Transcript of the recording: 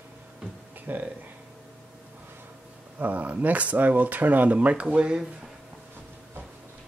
Okay. Next, I will turn on the microwave.